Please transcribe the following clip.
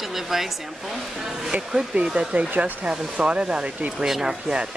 To live by example. It could be that they just haven't thought about it deeply enough yet.